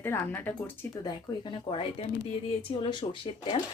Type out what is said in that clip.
রান্নাটা করছি। তো দেখো এখানে কড়াইতে আমি দিয়ে দিয়েছি হলো সর্ষের তেল।